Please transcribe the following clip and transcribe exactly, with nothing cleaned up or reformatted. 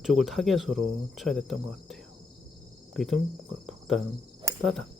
쪽을 타겟으로 쳐야 됐던 것 같아요. 리듬 그루브 땅 따당.